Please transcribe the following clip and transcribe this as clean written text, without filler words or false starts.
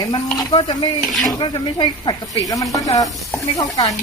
มันก็จะไม่ใช่ผัดกะปิแล้วมันก็จะไม่เข้ากัน